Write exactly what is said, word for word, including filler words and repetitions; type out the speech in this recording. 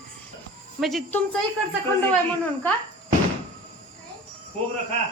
म्हणजे तुमचा इकडचा खंडोबा आहे म्हणून का? खोबरं खा.